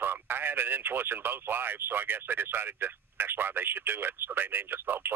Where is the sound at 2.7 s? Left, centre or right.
Right.